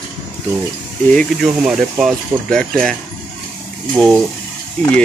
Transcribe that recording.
तो एक जो हमारे पास प्रोडक्ट है वो ये।